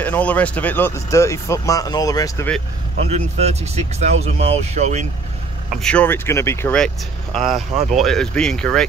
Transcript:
And all the rest of it. Look, there's dirty foot mat and all the rest of it. 136,000 miles showing. I'm sure it's going to be correct. I bought it as being correct.